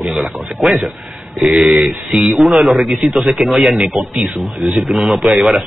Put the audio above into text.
Viendo las consecuencias. Si uno de los requisitos es que no haya nepotismo, es decir, que uno no pueda llevar a